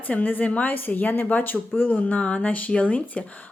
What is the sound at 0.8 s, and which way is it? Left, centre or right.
Speech, left.